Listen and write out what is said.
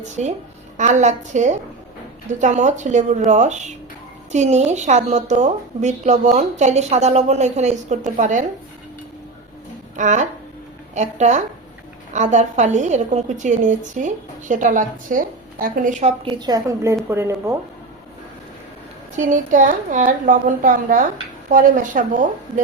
আর লাগছে 2 চামচ লেবুর রস, চিনি স্বাদ মতো, বিট লবণ, চাইলে সাদা লবণ এখানে ইউজ করতে পারেন, আর একটা আদার ফালি এরকম কুচিয়ে নিয়েছি, সেটা লাগছে। এখন এই সব কিছু এখন ব্লেন্ড করে নেব। চিনিটা আর লবণটা আমরা পরে মেশাবো।